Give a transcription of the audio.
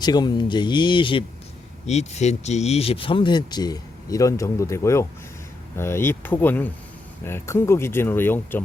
지금 이제 22cm, 23cm 이런 정도 되고요. 이 폭은 큰 거 기준으로.